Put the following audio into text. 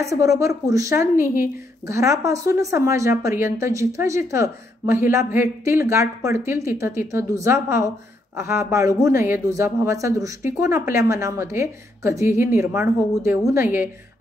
त्याचबरोबर पुरुषांनीही घरापासून समाजापर्यंत जिथं जिथं महिला भेटतील, गाठ पडतील, तिथं तिथं दुजाभाव हा बाळगू नये, दुजाभावाचा दृष्टिकोन आपल्या मनामध्ये कधीही निर्माण होऊ देऊ नये.